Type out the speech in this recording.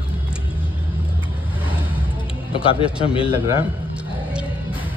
तो काफ़ी अच्छा मील लग रहा है।